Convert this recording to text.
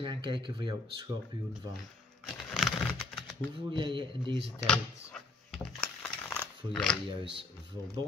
We gaan kijken voor jou, schorpioen, van hoe voel jij je in deze tijd? Voel jij je juist verbonden?